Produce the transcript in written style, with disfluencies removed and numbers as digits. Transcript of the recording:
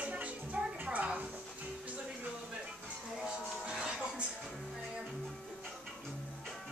Target bra. She's looking a little bit. Maybe she's wild. I am.